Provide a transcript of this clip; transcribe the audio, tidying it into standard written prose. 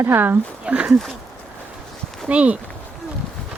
ทาง นี่